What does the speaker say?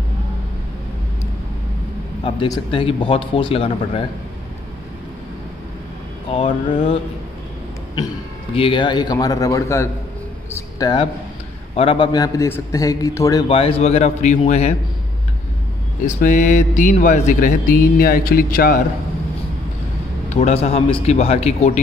आप देख सकते हैं कि बहुत फोर्स लगाना पड़ रहा है। और ये गया एक हमारा रबड़ का स्टैप। और अब आप यहाँ पे देख सकते हैं कि थोड़े वायर्स वगैरह फ्री हुए हैं। इसमें 3 वायर्स दिख रहे हैं, 3 या एक्चुअली 4। थोड़ा सा हम इसकी बाहर की कोटिंग।